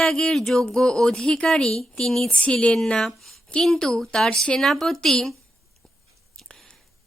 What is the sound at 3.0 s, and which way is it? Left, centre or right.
A woman's voice, centre.